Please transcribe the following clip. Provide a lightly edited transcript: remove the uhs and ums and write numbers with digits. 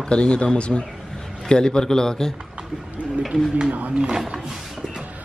करेंगे तो हम उसमें कैलिपर को लगा के, लेकिन ये यहाँ नहीं है।